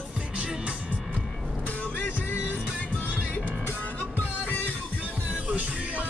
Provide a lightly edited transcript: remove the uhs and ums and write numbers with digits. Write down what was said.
Fiction. Tell me she's make believe. Got a body you could never see.